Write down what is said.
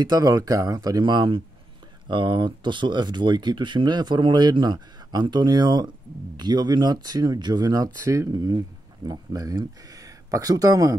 Ta velká, tady mám, to jsou F2, tuším, ne, Formule 1, Antonio Giovinazzi, no, Giovinazzi, no nevím. Pak jsou tam